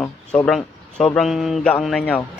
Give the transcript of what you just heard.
Sobrang, sobrang gaang na niya, oh.